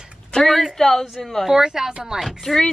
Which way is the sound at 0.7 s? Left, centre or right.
Centre.